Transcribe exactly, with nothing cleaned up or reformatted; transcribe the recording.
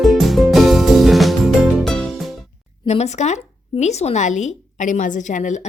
नमस्कार, मी सोनाली आणि माझं चॅनल.